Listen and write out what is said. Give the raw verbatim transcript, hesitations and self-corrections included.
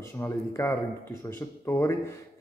Personale di Carri in tutti i suoi settori.